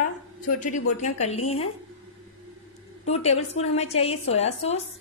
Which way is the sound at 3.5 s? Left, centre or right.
Centre.